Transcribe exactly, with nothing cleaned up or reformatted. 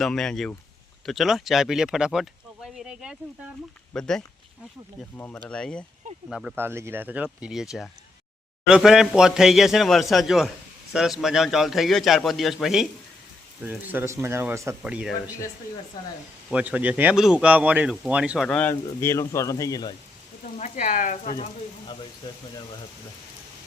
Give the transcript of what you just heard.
દમે જેવું. તો ચલો, ચા પી લે ફટાફટ. પપ્પા વિરાઈ ગયા છે ઉતાવળમાં. બધાય મમરા લાવીએ અને આપણે પાર્લે ગયેલા. તો ચલો, પી લઈએ ચા. ચલો ફ્રેન્ડ, પોત થઈ ગયા છે ને વરસાદ જો સરસ મજાનો ચાલુ થઈ ગયો ચાર પાંચ દિવસ પછી. તો જો સરસ મજાનો વરસાદ પડી રહ્યો છે. દિવસ પછી વરસાદ આવ્યો. પાંચ છ દિવસ થઈ બધું હુકાવા મળેલું, પાણી સોટવાના વેલું સોટવાનું થઈ ગયેલું આજે. તો માટે આ હા ભાઈ, સરસ મજાનો વરસાદ પડે.